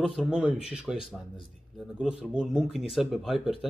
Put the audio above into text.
Growth hormone ما بيمشيش كويس مع الناس دي، لأن ال growth hormone ممكن يسبب hypertension.